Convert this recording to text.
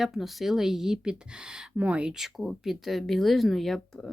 Я б носила її під маєчку, під білизну я б.